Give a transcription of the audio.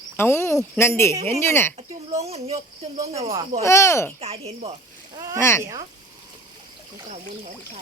เอ้า นั่นดิ เห็นอยู่น่ะ เอาจุ่มลง อันยกจุ่มลง นั่นบ่ เออ กายเห็นบ่ นั่น เดี๋ยว